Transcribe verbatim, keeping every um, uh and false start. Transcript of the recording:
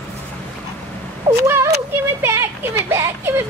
Whoa, give it back, give it back, give it